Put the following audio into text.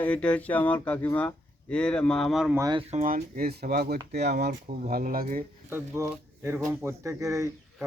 এটা হচ্ছে আমার কাকিমা, এর আমার মায়ের সমান। এর সেবা করতে আমার খুব ভালো লাগে। কর্তব্য এরকম প্রত্যেকেরই।